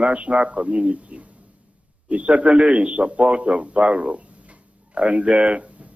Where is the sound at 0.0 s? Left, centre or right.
Right.